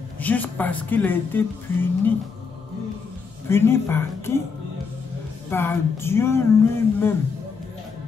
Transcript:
Juste parce qu'il a été puni. Puni par qui? Par Dieu lui-même.